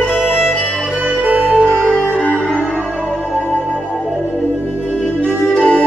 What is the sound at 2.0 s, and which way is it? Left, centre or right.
Music, left.